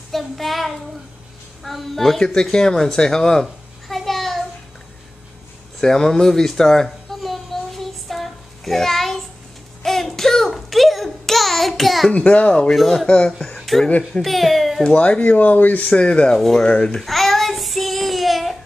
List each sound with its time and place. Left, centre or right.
0.1 s child singing: centre
2.5 s babbling: centre
5.8 s a sound: centre
12.1 s speech: left
13.6 s a sound: centre
14.2 s speech: centre
14.8 s speech: left
15.9 s speech: left
16.9 s child singing: centre